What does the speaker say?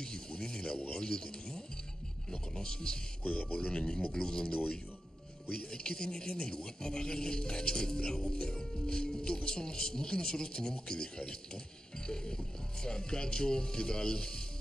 Eguiguren, el abogado del detenido? ¿Lo conoces? Juega polo en el mismo club donde voy yo. Oye, hay que tener en el lugar para pagarle al cacho de bravo, perro. En todo caso, ¿no que nosotros teníamos que dejar esto? Cacho, ¿qué tal?